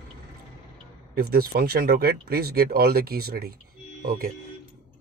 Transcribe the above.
If this function required, please get all the keys ready. Okay.